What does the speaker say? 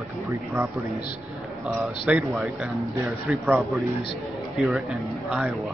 Capri properties statewide, and there are 3 properties here in Iowa.